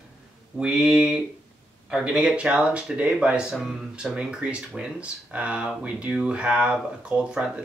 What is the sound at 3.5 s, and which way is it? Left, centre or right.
Speech, centre.